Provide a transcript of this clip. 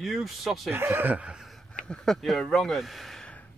You sausage. You're a wrong un.